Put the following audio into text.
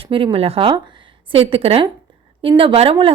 காஷ்மீரி மிளகா சேர்த்துக்கிறேன். இந்த வரமிளகா.